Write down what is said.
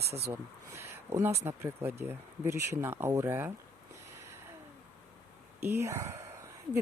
Сезон. У нас на прикладі бірючина Ауреа. І